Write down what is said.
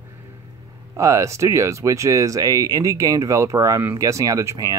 Studios, which is a indie game developer, I'm guessing out of Japan.